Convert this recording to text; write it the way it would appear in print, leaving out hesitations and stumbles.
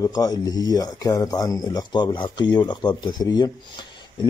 اللي هي كانت عن الأقطاب الحقيقية والأقطاب التأثيرية.